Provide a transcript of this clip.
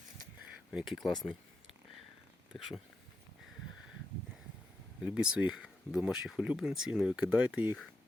Який класний. Так що любіть своїх домашніх улюбленців, не викидайте їх.